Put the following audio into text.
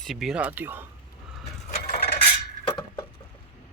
CB radio.